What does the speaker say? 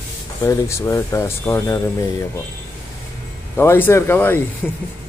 Felix Huertas, Corner Romeo po. Kaway sir, kaway.